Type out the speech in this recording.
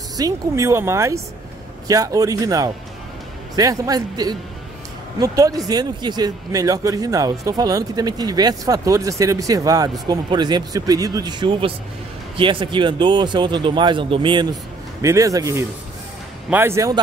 5 mil a mais que a original, certo? Mas não estou dizendo que isso é melhor que a original, estou falando que também tem diversos fatores a serem observados, como por exemplo, se o período de chuvas que essa aqui andou, se a outra andou mais, andou menos, beleza, guerreiros? Mas é um